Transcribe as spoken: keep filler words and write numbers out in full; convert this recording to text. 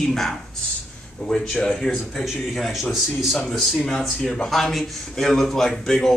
Seamounts, which uh, here's a picture. You can actually see some of the seamounts here behind me. They look like big old